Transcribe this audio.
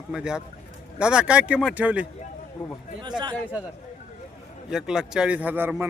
मध्ये आहात. दादा, काय किंमत ठेवली? 1,40,000. 1,40,000.